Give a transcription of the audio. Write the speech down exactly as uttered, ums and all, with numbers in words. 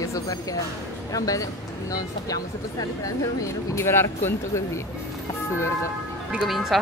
Perché era un bene, non sappiamo se possiamo riprendere o meno, quindi ve la racconto così. Assurdo. Ricomincia.